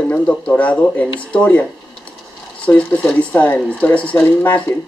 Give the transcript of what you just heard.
Un doctorado en historia. Soy especialista en historia social e imagen.